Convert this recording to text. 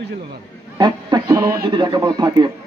একটা খেলোয়াড় যদি জায়গা মতো থাকে।